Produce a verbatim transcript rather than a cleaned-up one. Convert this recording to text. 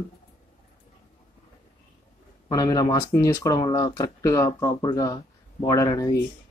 మనం ఇలా మాస్కింగ్ చేసుకోవడం వల్ల కరెక్ట్గా ప్రాపర్గా బార్డర్ అనేది.